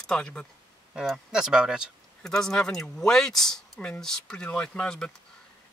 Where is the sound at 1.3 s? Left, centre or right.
Centre.